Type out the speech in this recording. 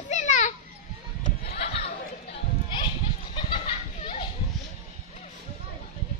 Sila.